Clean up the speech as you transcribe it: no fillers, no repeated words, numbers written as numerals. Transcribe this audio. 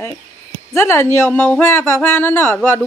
Đấy. Rất là nhiều màu hoa và hoa nó nở vào đúng.